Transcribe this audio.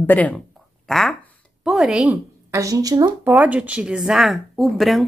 Branco, tá? Porém, a gente não pode utilizar o branco.